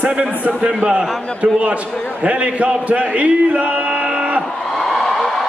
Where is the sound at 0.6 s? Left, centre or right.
Right.